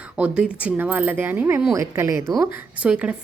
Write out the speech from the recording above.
వద్దు ఇది చిన్న వాళ్ళదే అని మేము ఎక్కలేదు. సో ఇక్కడ.